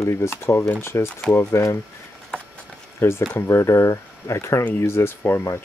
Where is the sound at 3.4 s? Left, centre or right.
Left.